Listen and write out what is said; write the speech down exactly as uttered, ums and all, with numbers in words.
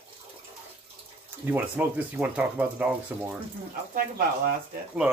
You want to smoke this? You want to talk about the dog some more? I'll talk about Alaska. Look.